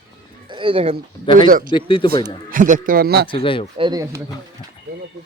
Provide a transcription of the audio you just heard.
এই দেখেন। দেখতেই তো পাই না। দেখতে পান না? আচ্ছা, যাই হোক। এইদিকে আসেন, দেখেন।